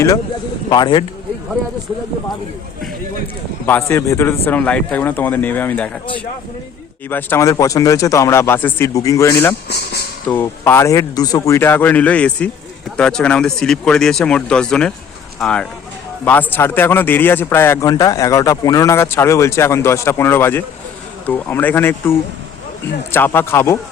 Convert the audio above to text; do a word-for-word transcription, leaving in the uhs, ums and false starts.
নিল per head. বাসের ভেতরে তো সেরকম লাইট থাকবে না, তোমাদের নেবে আমি দেখাচ্ছি। এই বাসটা আমাদের পছন্দ হয়েছে, তো আমরা বাসের সিট বুকিং করে নিলাম। তো পার হেড দুশো কুড়ি টাকা করে নিল এসি। দেখতে পাচ্ছ এখানে আমাদের স্লিপ করে দিয়েছে মোট দশ জনের। আর বাস ছাড়তে এখনও দেরি আছে প্রায় এক ঘন্টা, এগারোটা পনেরো নাগাদ ছাড়বে বলছে, এখন দশটা পনেরো বাজে। তো আমরা এখানে একটু চা ফা খাবো।